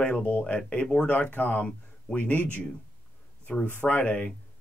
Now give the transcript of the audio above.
Available at abor.com. We need you through Friday,